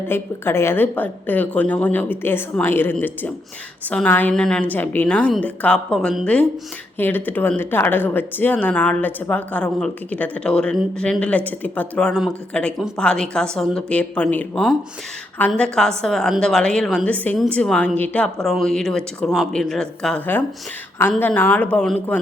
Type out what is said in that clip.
Type கிடையாது, பட்டு கொஞ்சம் கொஞ்சம் வித்தியாசமாக இருந்துச்சு. ஸோ நான் என்ன நினச்சேன் அப்படின்னா, இந்த காப்பை வந்து எடுத்துகிட்டு வந்துட்டு அடகு வச்சு அந்த 4 லட்ச ரூபாக்காரவங்களுக்கு கிட்டத்தட்ட ஒரு 2,10,000 ரூபா நமக்கு கிடைக்கும். பாதி காசை வந்து பே பண்ணிடுவோம். அந்த காசை அந்த வளையல் வந்து செஞ்சு வாங்கிட்டு அப்புறம் ஈடு வச்சுக்கிறோம் அப்படின்றதுக்காக அந்த 4 பவுனுக்கு.